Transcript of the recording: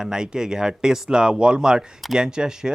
Nike घ्या, Tesla, Walmart यांच्या share.